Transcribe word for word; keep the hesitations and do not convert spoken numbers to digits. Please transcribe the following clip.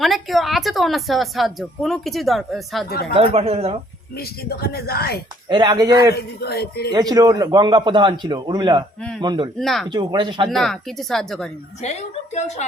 অনেক কেউ আছে তো ওনার সা- সাহায্য, কোনো কিছু দরকার সাহায্য দেয় না। তাদের পাশে দাঁড়াও। মিষ্টির দোকানে যায়। এর আগে যে এ ছিল গঙ্গা প্রধান ছিল উর্মিলা মন্ডল, না। কিছু করেছে সাহায্য? না, কিছু সাহায্য করেনি।